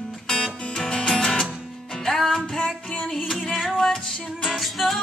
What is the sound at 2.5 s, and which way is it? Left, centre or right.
Music, left.